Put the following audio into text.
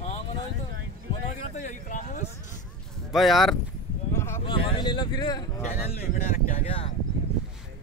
हाँ मनोज का तो यही काम है बस। भाई यार। ले लो फिर। चैनल नहीं बना रखा क्या?